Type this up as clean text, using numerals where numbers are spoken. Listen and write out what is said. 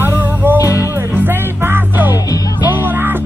Roll and save my soul. Lord, I.